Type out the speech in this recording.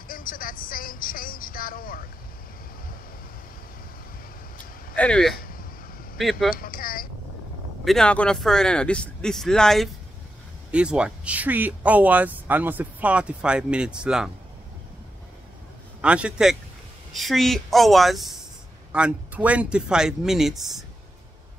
Into that same change.org. Anyway, people, Okay. We not gonna further now. This live is what, 3 hours and must be 45 minutes long. And she take 3 hours and 25 minutes.